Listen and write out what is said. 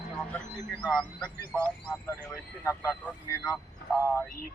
ఒక్కరికి నేను అందరికీ బాగా మాట్లాడే వ్యక్తి. అట్లాంటి నేను ఈ.